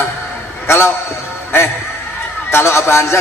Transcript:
Kalau Abah Anza.